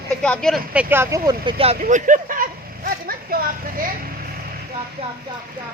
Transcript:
ไปจอบอยู่ ไปจอบอยู่พุ่น ไปจอบอยู่พุ่น เออ สิมาจอบนะเด้ จอบ จอบ จอบ จอ